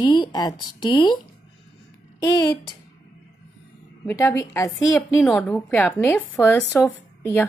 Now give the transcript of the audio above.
EGHT 8। बेटा अभी ऐसे ही अपनी नोटबुक पे आपने फर्स्ट ऑफ